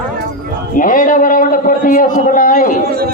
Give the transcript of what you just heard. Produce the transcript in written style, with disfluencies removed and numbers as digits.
7వ రౌండ్ పూర్తి చేసుకున్నాయి.